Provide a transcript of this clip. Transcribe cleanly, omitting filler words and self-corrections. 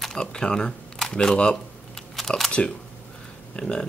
Up counter, middle up, up 2. And then